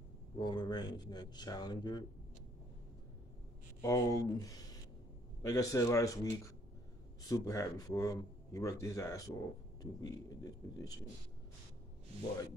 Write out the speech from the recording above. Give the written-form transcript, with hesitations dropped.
Roman Reigns' next challenger. Like I said last week, super happy for him. He worked his ass off to be in this position. But